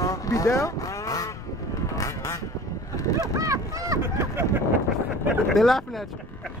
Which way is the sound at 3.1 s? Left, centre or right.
Right.